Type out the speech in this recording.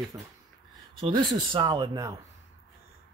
So this is solid now.